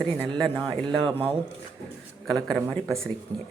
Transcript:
நல்லா நான் எல்லா மாவும் கலக்கிற மாதிரி பசரிக்கிங்க.